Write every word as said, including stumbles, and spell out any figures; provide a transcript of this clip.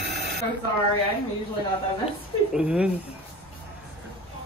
I'm sorry, I'm usually not that messy. Mm-hmm.